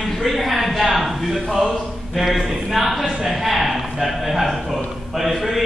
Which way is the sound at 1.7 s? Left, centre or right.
Centre.